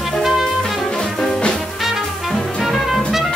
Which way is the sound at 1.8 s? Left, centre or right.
Centre.